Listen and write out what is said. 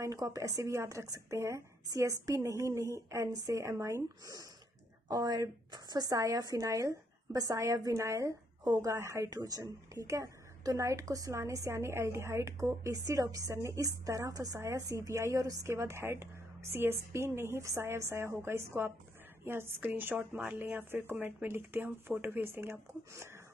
इनको आप ऐसे भी याद रख सकते हैं, CSP नहीं नहीं N से एमाइन, और फसाया फिनाइल बसाया विनाइल होगा हाइड्रोजन। ठीक है, तो नाइट को सुलाने से यानी एल्डिहाइड को एसिड ऑफिसर ने इस तरह फंसाया CBI, और उसके बाद हेड CSP नहीं फंसाया फंसाया होगा। इसको आप यहाँ स्क्रीनशॉट मार लें या फिर कमेंट में लिख दें, हम फोटो भेज देंगे आपको।